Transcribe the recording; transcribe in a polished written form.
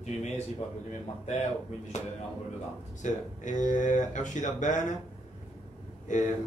Ultimi mesi, parlo di me e Matteo, quindi ci allenavamo proprio tanto. Sì, e è uscita bene. E,